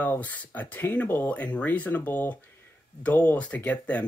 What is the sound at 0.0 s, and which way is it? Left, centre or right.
Speech, left.